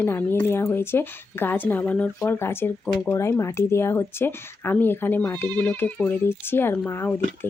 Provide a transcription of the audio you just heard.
নামিয়ে নেওয়া হয়েছে। গাছ নামানোর পর গাছের গোড়ায় মাটি দেওয়া হচ্ছে। আমি এখানে মাটিগুলোকে করে দিচ্ছি আর মা ওদিক থেকে।